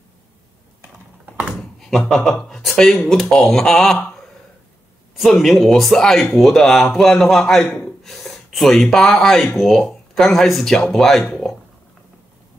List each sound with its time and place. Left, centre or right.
1.2 s typing: right
1.8 s speech: centre
5.1 s a man's voice: centre